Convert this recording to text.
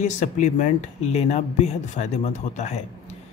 ये सप्लीमेंट लेना बेहद फ़ायदेमंद होता है।